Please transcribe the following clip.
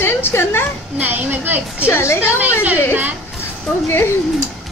Change करना है? नहीं, मेरे को एक्सचेंज चलेगा तो नहीं मुझे। करना है। ओके।